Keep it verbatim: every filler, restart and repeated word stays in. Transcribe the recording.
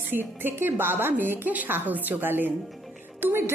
Seat থেকে বাবা মেয়েকে সাহস জোগালেন, তুমি।